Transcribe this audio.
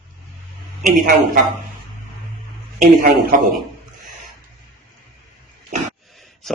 ไม่มีทางหลุดครับ ไม่มีทางหลุดครับผม